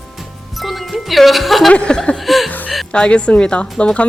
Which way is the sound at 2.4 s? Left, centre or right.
Left.